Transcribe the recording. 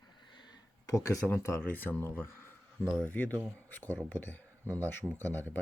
Поки завантажується нове відео, скоро буде на нашому каналі.